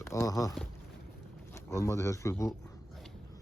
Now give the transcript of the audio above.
Aha. Olmadı Herkül bu.